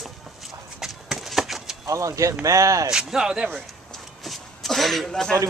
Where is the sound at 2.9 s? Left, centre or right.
Centre.